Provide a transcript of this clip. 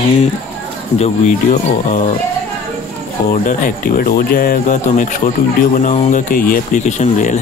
ही जब video order activate हो जाएगा तो मैं एक शॉर्ट वीडियो बनाऊंगा कि ये एप्लीकेशन रियल।